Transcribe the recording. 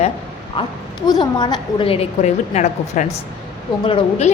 அற்புதமான உடல் எடை குறைவு நடக்கும் ஃப்ரெண்ட்ஸ். உங்களோட உடல்.